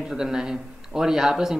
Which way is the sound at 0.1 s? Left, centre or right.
Centre.